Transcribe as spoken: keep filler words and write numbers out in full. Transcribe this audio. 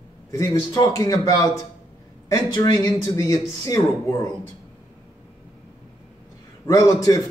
That he was talking about entering into the Yetzirah world relative.